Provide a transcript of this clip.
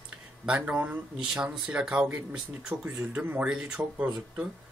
Ben de onun nişanlısıyla kavga etmesini çok üzüldüm. Morali çok bozuktu.